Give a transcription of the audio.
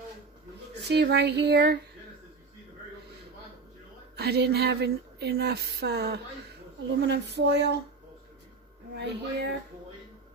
See right here, I didn't have enough aluminum foil. Right here.